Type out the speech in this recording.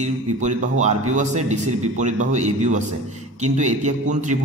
বিপৰীত বাহু RBও আছে, DCৰ বিপৰীত বাহু ABও আছে। কিন্তু এতিয়া কোন ত্ৰিভুজ?